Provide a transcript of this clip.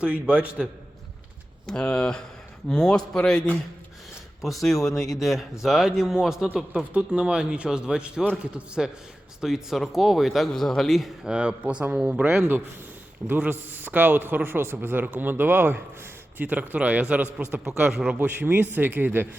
Стоїть, бачите, мост передній посилений іде, задній мост. Ну, тобто тут немає нічого з 24-ки, тут все стоїть 40, і так взагалі по самому бренду дуже Скаут хорошо себе зарекомендували ті трактора. Я зараз просто покажу робоче місце, яке йде.